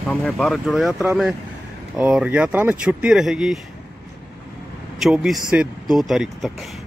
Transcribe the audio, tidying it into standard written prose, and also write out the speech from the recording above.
हम हैं भारत जोड़ो यात्रा में और यात्रा में छुट्टी रहेगी 24 से 2 तारीख तक।